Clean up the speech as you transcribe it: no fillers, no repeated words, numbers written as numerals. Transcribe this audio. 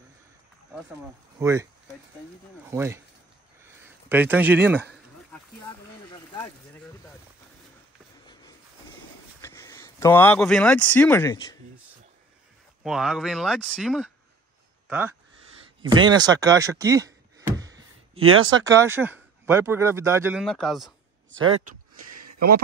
Nossa, mano. Oi. Pé de tangerina. Oi. Pé de tangerina. Aqui a água vem na gravidade? Vem na gravidade. Então a água vem lá de cima, gente. Isso. Ó, a água vem lá de cima, tá? E vem nessa caixa aqui. E essa caixa vai por gravidade ali na casa, certo? É uma